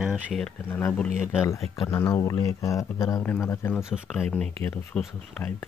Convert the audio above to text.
Share करना ना भूलिएगा, लाइक करना ना भूलिएगा। अगर आपने हमारा चैनल सब्सक्राइब नहीं किया तो उसको सब्सक्राइब।